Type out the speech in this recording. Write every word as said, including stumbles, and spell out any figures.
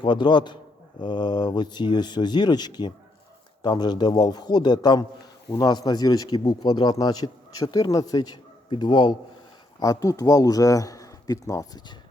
Квадрат е, в оцій ось зірочці, там же ж де вал входить, там у нас на зірочці був квадрат на чотирнадцять під вал, а тут вал уже п'ятнадцять.